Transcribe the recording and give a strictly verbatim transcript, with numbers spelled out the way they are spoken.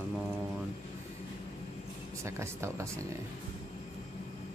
Salmon. Saya kasih tahu rasanya ya.